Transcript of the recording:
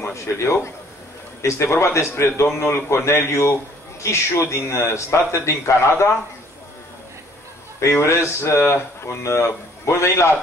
Mă înșel eu. Este vorba despre domnul Corneliu Chișu din state, din Canada. Îi urez un bun venit la